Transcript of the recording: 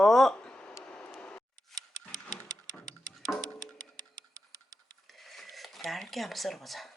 얇게 한번 썰어보자.